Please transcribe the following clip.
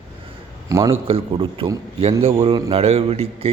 மனுக்கள் கொடுத்தும் எந்த ஒரு நடவடிக்கை.